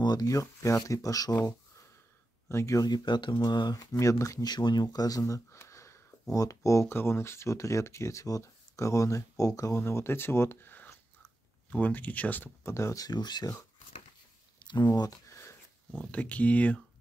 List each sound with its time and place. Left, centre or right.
0.0 s speech: left
0.3 s speech: left
2.5 s speech: left
3.7 s speech: left
4.9 s speech: left
5.2 s a sound: left
6.3 s speech: left
9.8 s speech: left
12.6 s speech: left
13.0 s speech: left
14.9 s a sound: left
16.1 s speech: centre